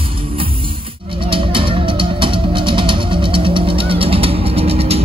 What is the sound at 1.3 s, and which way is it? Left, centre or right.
Music, centre.